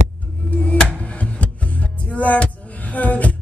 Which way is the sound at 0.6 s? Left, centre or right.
Left.